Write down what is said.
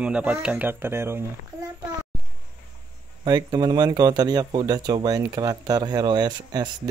Mendapatkan karakter hero-nya. Baik teman-teman, kalau tadi aku udah cobain karakter hero SSD.